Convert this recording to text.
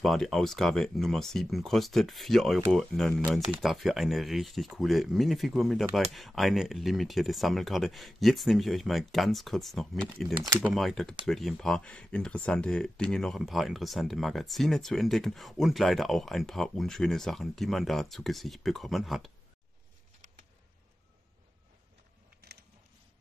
War die Ausgabe Nummer 7, kostet 4,99 €, dafür eine richtig coole Minifigur mit dabei, eine limitierte Sammelkarte. Jetzt nehme ich euch mal ganz kurz noch mit in den Supermarkt, da gibt es wirklich ein paar interessante Dinge noch, ein paar interessante Magazine zu entdecken und leider auch ein paar unschöne Sachen, die man da zu Gesicht bekommen hat.